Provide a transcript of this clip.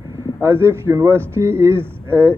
As if university is a